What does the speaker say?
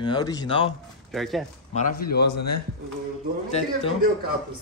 É original? Pior que é. Maravilhosa, né? O dono não queria vender o carro.